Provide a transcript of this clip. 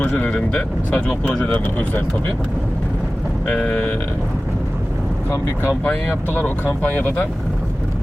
Projelerinde, sadece o projelerine özel tabii. Bir kampanya yaptılar. O kampanyada da